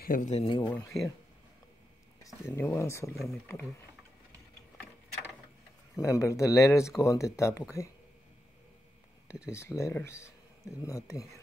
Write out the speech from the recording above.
Have the new one here. It's the new one, so let me put it. Remember, the letters go on the top, okay? There is letters, there's nothing here.